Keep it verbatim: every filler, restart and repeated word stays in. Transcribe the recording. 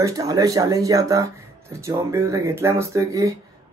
Just आलोय शालेंजी आता, तर जेवण बिवण घेतलाय मस्त की.